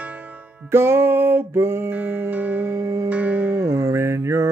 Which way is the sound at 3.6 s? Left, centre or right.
Right.